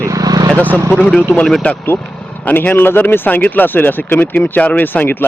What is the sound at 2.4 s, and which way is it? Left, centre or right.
Speech, left.